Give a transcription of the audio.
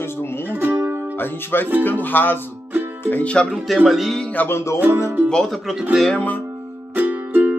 Do mundo, a gente vai ficando raso. A gente abre um tema ali, abandona, volta para outro tema.